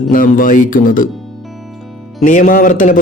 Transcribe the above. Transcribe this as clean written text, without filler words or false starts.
നാം വായിക്കുന്നത്. നിയമാവർത്തന.